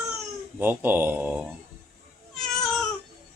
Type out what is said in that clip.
먹어.